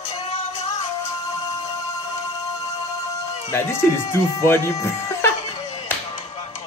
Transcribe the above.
Nah, this shit is too funny, bro.